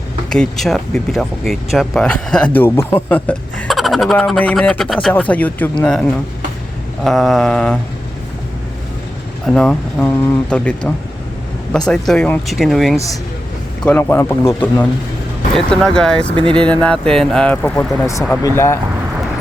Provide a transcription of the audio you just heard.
Ketchup, bibili ako ketchup para adobo. Ano ba, may nakita kasi ako sa YouTube na ano, ang tawag dito? Basta ito yung chicken wings. Hindi ko alam kung anong pagluto nun. Ito na guys, binili na natin. Pupunta na sa kabila.